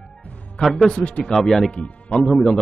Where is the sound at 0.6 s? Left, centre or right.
Centre.